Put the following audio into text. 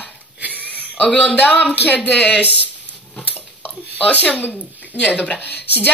Oglądałam kiedyś 8. Nie, dobra. Siedziałam.